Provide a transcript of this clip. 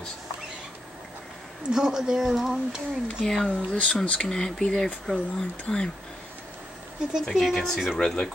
No, they're long term. Yeah, well, this one's gonna be there for a long time. I think you can see the red liquid.